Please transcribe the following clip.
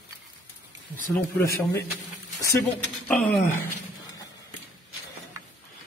Sinon on peut la fermer. C'est bon. Ah.